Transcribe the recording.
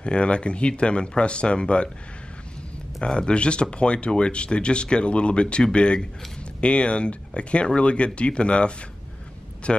And I can heat them and press them, but there's just a point to which they just get a little bit too big, and I can't really get deep enough to